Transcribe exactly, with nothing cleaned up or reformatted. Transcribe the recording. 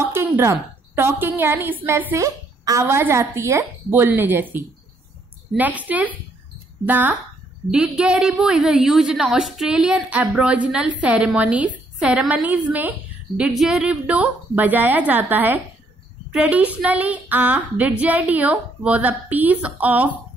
Talking drum, talking यानी इसमें से आवाज आती है बोलने जैसी। Next is the didgeridoo is used in Australian Aboriginal ceremonies. Ceremonies में डिडजेरिडो बजाया जाता है। Traditionally a didgeridoo was a piece of